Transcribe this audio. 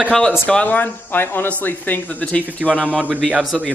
I car like the Skyline, I honestly think that the T51R mod would be absolutely